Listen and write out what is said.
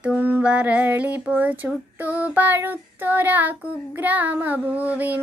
തുമ്പറളി പോൽ ചുട്ടു പഴുത്തൊരാ കുഗ്രാമഭൂവിൻ.